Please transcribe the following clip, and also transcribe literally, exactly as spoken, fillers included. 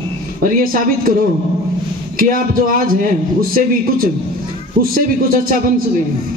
और ये साबित करो कि आप जो आज हैं उससे भी कुछ उससे भी कुछ अच्छा बन सके।